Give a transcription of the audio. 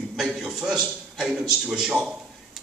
Make your first payments to a shop.